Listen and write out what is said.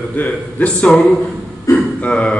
The song.